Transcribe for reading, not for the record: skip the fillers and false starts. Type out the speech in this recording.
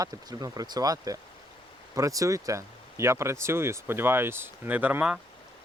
Потрібно працювати. Працюйте. Я працюю, сподіваюсь, не дарма.